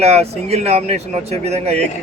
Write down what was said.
Single nomination వచ్చే విధంగా.